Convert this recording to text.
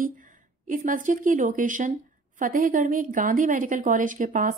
इस मस्जिद की लोकेशन फतेहगढ़ में गांधी मेडिकल कॉलेज के पास।